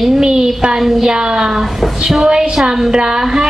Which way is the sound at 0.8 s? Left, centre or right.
Centre.